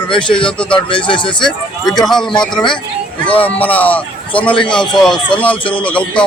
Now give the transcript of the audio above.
Wastage అంతా దాంట్లో వేసేసేసి విగ్రహాలను మాత్రమే మన స్వర్ణాల చెరువులో కలుపుతా.